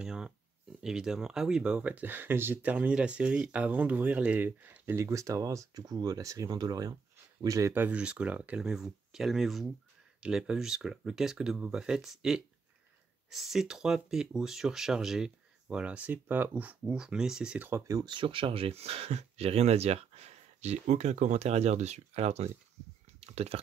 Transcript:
Évidemment. Ah oui, bah en fait, j'ai terminé la série avant d'ouvrir les Lego Star Wars, du coup, la série Mandalorian. Oui, je l'avais pas vu jusque-là, calmez-vous, calmez-vous, je l'avais pas vu jusque-là. Le casque de Boba Fett et C3PO surchargé. Voilà, c'est pas ouf ouf, mais c'est C3PO surchargé. J'ai rien à dire. J'ai aucun commentaire à dire dessus. Alors attendez, on va peut-être faire